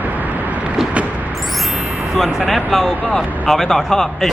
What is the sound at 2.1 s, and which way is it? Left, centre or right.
Speech, centre.